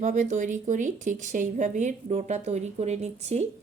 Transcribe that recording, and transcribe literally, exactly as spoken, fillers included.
ভাবে তৈরি করি ঠিক সেইভাবেই ডোটা তৈরি করে নিচ্ছি।